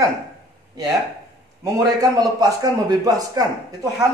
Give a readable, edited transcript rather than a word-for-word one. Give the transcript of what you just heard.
Ya, menguraikan, melepaskan, membebaskan. Itu.